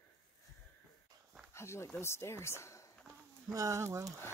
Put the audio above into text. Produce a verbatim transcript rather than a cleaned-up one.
How'd you like those stairs? Uh, well.